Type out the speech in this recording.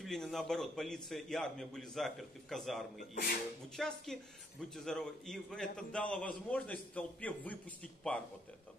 Наоборот, полиция и армия были заперты в казармы и в участки, будьте здоровы, и это дало возможность толпе выпустить пар вот этот.